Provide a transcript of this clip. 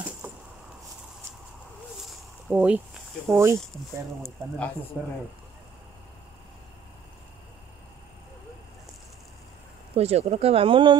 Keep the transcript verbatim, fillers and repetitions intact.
Uy, uy. Un perro, güey. Están nerviosos los perros, güey. Pues yo creo que vámonos.